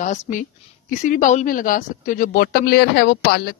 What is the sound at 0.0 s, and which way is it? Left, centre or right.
A woman's voice, left.